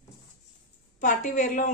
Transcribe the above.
Party వేర్లో.